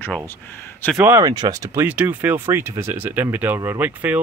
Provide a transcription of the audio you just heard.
Controls. So if you are interested, please do feel free to visit us at Denby Dale Road, Wakefield.